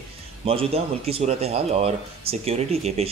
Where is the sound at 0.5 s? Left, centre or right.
Right.